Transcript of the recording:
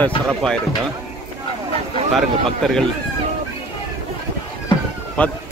சிறப்பாக இருக்கும். பாருங்க பக்தர்கள் 10.